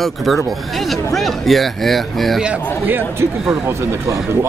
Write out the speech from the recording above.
Oh, convertible. Is it really? Yeah. We have two convertibles in the club.